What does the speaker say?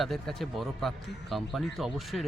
তাদের কাছে বড় প্রাপ্তি। কোম্পানি তো অবশ্যই।